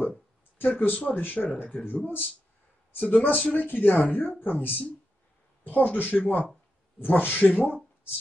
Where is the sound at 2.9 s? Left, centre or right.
Left.